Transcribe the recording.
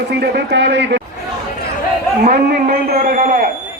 காலை மண்ணின் மைந்தரோட கால.